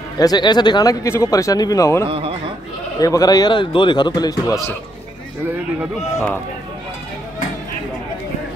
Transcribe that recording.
ऐसे ऐसे दिखाना कि किसी को परेशानी भी ना हो ना। हाँ। एक बकरा ये रहा, दो दिखा दो पहले शुरुआत से। चलो ये दिखा दूँ। हाँ।